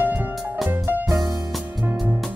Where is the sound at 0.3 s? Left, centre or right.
Centre.